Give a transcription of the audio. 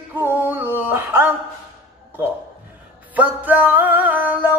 الحق فتعالى.